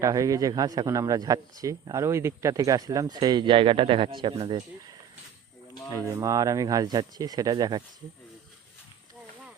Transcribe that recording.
হয়ে গেছে ঘাস, এখন আমরা ঝাড়ছি। আর ওই দিকটা থেকে আসলাম, সেই জায়গাটা দেখাচ্ছি আপনাদের। এই যে মা আর আমি ঘাস ঝাড়ছি, সেটা দেখাচ্ছি।